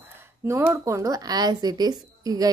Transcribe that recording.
ನೋಡಿಕೊಂಡು as it is ಈಗ.